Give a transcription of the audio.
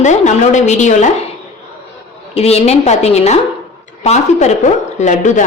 நம்மளோட வீடியோவில் இது என்னன்னு பார்த்தீங்கன்னா பாசிப்பருப்பு லட்டு.